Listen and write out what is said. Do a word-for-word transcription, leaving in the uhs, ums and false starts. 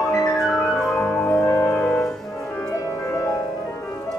(no speech)